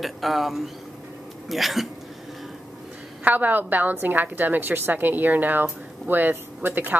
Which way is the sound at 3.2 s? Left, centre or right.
Right.